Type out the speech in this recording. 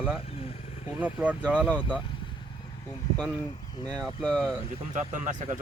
पूर्ण प्लॉट जळाला होता, पण मी आपलं म्हणजे तुमचा तणनाशकाचा.